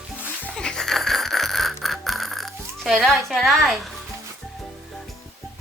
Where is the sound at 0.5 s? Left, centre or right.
Centre.